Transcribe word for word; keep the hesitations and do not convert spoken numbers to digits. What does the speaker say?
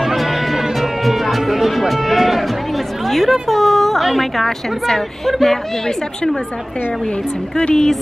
Wedding was beautiful. Oh my gosh. And so now the reception was up there. We ate some goodies.